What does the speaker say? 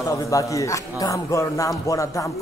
अभी बाकी है। काम कर, नाम बना, दाम।